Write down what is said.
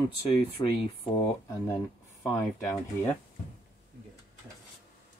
2, 3, 4, and then 5 down here.